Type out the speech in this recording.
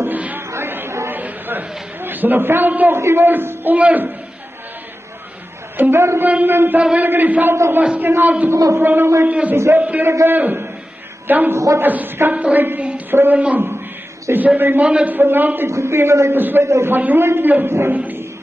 Is in 'n veldtog iewers onder in Durban, en terwyl ek in die veldtog was, een aand toe kom 'n vrou na my toe en sy sê, prediker, dank God, 'n skatryk vrou en man. Sy sê, my man het vanaand uitgeklim en hy besluit hy gaan nooit weer drink nie.